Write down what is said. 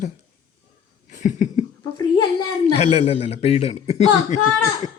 അപ്പൊ ഫ്രീ അല്ലായിരുന്ന? അല്ല അല്ല അല്ല അല്ല, പെയ്ഡാണ്.